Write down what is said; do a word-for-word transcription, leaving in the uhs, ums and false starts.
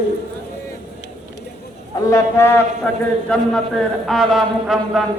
আল্লাহ পাক তাকে জান্নাতের আলা মুকাম দান।